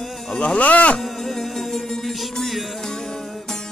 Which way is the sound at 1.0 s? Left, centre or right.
Centre.